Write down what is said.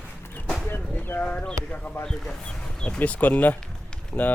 Yan, di ka, ano, di ka kabado dyan. At least kon na. Na.